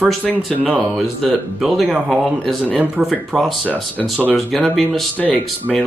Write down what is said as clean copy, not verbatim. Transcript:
First thing to know is that building a home is an imperfect process, and so there's going to be mistakes made